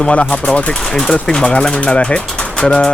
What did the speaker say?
तुम्हाला हा प्रवास एक इंटरेस्टिंग बघायला मिळणार आहे. तर.